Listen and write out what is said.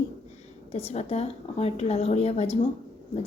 তেজপাতা ওখানে একটু লাল করিয়া ভাজমু।